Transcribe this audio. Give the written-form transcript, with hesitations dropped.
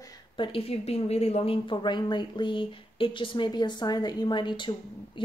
But if you've been really longing for rain lately, it just may be a sign that you might need to,